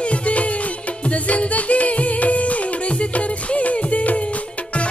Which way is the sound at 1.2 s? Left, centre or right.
Left.